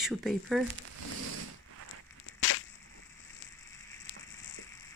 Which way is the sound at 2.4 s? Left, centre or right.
Left.